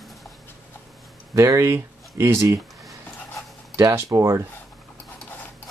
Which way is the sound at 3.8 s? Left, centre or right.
Right.